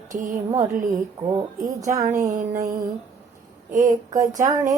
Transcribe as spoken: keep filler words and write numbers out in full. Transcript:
મીઠી મુરલી કોઈ જાણે નહીં. એક જાણે.